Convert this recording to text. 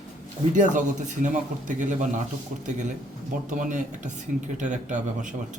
Media জগতে cinema করতে গেলে বা নাটক করতে গেলে বর্তমানে একটা সিনক্রেটের একটা ব্যাপার স্যাপার।